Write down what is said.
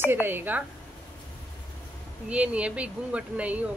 से रहेगा, ये नहीं है भाई घूंघट नहीं होगा।